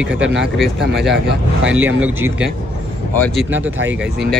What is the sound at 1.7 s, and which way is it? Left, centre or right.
Speech, right.